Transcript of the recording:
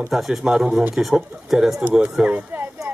És már ugrunk is, hopp, kereszt ugort föl.